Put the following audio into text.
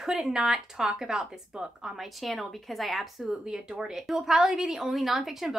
Couldn't not talk about this book on my channel because I absolutely adored it. It will probably be the only nonfiction book